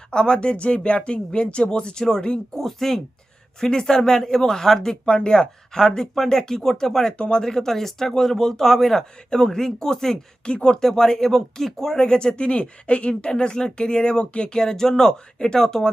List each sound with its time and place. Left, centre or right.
0.1 s speech: left
2.6 s speech: centre
5.0 s speech: left